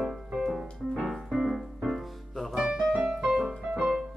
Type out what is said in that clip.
Så.